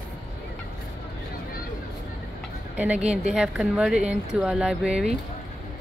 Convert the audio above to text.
And again, they have converted into a library.